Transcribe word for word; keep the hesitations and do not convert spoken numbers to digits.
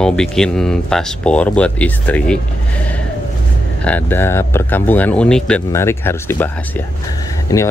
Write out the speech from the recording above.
Mau bikin paspor buat istri, ada perkampungan unik dan menarik harus dibahas ya. Ini.